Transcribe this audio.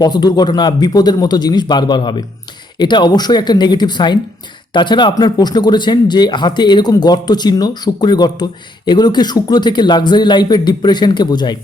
পথ দুর্ঘটনা, বিপদের মতো জিনিস বারবার হবে। এটা অবশ্যই একটা নেগেটিভ সাইন। তাছাড়া আপনার প্রশ্ন করেছেন যে হাতে এরকম গর্ত চিহ্ন, শুক্রের গর্ত, এগুলোকে শুক্র থেকে লাক্সারি লাইফের ডিপ্রেশনকে বোঝায়।